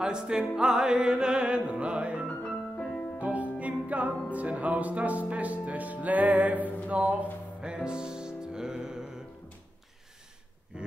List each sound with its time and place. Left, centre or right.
0.0 s music: centre
2.2 s music: left
3.2 s music: right
7.6 s music: centre
10.7 s a sound: centre